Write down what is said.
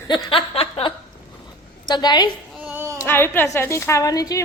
તો ગાઈસ, આવી પ્રસાદી ખાવાની છે.